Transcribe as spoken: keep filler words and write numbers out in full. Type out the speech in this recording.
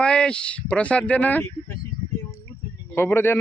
महेश, प्रसाद दे ना. खोबरं दे.